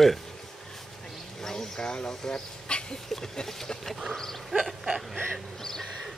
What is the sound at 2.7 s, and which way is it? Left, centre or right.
Dog, left.